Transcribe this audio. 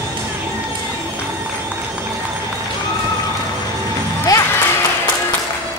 Yeah.